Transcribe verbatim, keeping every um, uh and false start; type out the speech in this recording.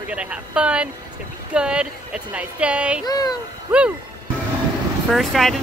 We're gonna have fun. It's gonna be good. It's a nice day. Woo! Woo! First ride of